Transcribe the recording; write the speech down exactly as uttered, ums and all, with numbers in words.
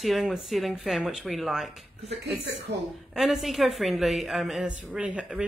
Ceiling with ceiling fan, which we like. Because it keeps it cool. And it's eco-friendly, um, and it's really, really.